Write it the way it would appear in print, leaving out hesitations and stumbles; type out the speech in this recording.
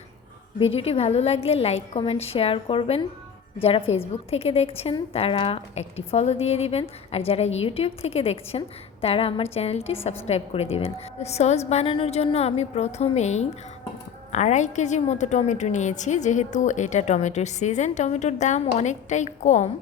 ভিডিওটি ভালো লাগলে like, comment, share করবেন। যারা ফেসবুক থেকে দেখছেন তারা একটি ফলো দিয়ে দিবেন, আর যারা ইউটিউব থেকে দেখছেন তারা আমার চ্যানেলটি সাবস্ক্রাইব করে দিবেন। সস বানানোর জন্য আমি প্রথমেই 2.5 কেজির মতো টমেটো নিয়েছি। যেহেতু এটা টমেটোর সিজন, টমেটোর দাম অনেকটাই কম।